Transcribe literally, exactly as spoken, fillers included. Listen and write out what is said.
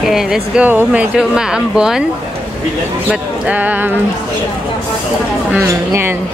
Okay, let's go. Medyo maambon. But, um, mm, yan.